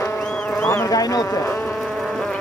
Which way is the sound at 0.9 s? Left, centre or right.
Left.